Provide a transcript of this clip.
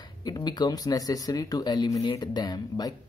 It becomes necessary to eliminate them by